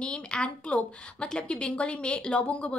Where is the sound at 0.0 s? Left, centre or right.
Left.